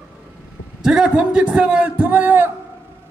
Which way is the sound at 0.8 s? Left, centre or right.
Centre.